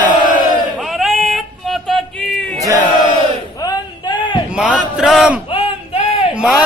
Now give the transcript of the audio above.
भारत माता की जय। वंदे मातरम। वंदे।